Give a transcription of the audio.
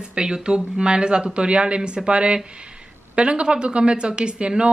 Pe YouTube, mai ales la tutoriale, mi se pare, pe lângă faptul că înveți o chestie nouă,